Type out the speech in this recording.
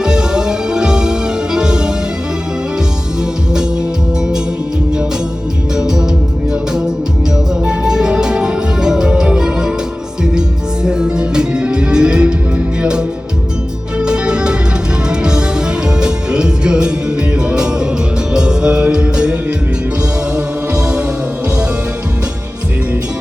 Yalan, yalan, yalan, yalan, yalan, yalan. Seni sevdim yalan. Kızgın bir anda söylerim var. Seni.